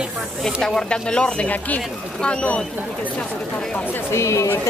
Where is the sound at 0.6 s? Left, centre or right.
Centre.